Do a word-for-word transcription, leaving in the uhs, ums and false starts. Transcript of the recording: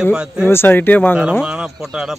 பார்த்து விவசாயிட்டே வாங்கணும். தரமான பொட்டாடை.